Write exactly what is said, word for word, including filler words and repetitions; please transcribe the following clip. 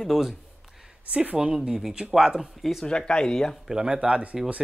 doze. Se for no de vinte e quatro, isso já cairia pela metade. Se você